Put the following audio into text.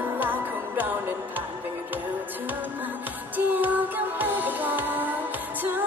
ลาของเรานั้นผ่านไปเร็วทุกวันที่อยู่กับมันอีกแล้ว